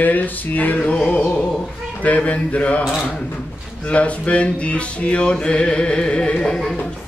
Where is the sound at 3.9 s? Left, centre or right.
Left.